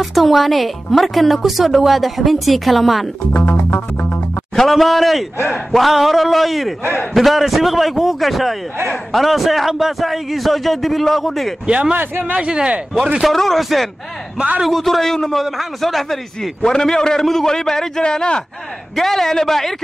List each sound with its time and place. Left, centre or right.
0.0 s a woman's voice: centre
3.3 s music: left
4.6 s a woman's voice: centre
11.6 s speech: right
12.0 s speech: right
12.4 s speech: centre
13.2 s a woman's voice: centre
16.6 s a man's voice: centre
18.9 s a man's voice: centre